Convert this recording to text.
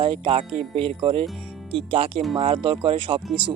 কাকে বের করে কি কাকে মারধর করে সব কিছু।